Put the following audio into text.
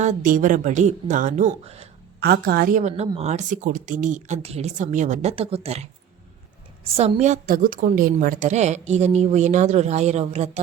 ದೇವರ ಬಳಿ ನಾನು ಆ ಕಾರ್ಯವನ್ನು ಮಾಡಿಸಿಕೊಡ್ತೀನಿ ಅಂತ ಹೇಳಿ ಸಮಯವನ್ನು ತಗೋತಾರೆ. ಸಮಯ ತೆಗೆದುಕೊಂಡು ಏನು ಮಾಡ್ತಾರೆ, ಈಗ ನೀವು ಏನಾದರೂ ರಾಯರ ವ್ರತ.